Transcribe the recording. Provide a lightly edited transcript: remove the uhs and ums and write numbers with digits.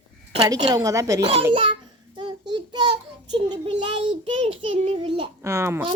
படிக்கிறவங்க தான் பெரிய பிள்ளைங்க. இது சின்ன பிள்ளை, இது சின்ன பிள்ளை. ஆமாம்.